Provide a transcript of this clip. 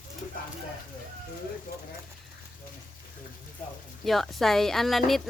เหยาะใส่อันละนิด